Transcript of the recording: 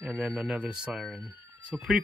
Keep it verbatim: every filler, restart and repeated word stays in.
And then another siren. So pretty